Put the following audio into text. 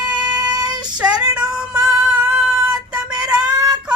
શરણોમાં તમે રાખો.